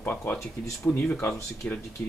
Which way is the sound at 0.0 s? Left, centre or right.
Left.